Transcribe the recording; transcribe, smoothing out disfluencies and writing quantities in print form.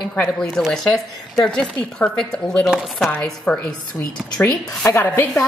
Incredibly delicious. They're just the perfect little size for a sweet treat. I got a big bag.